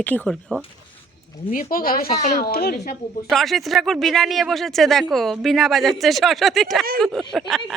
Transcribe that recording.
কি করবে ও? ঘুমিয়ে পড়, কালকে সকালে উঠতে পারবি। সরস্বতী ঠাকুর বীণা নিয়ে বসেছে, দেখো বীণা বাজাচ্ছে সরস্বতী ঠাকুর।